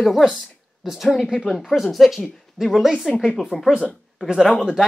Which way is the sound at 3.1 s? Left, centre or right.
Centre.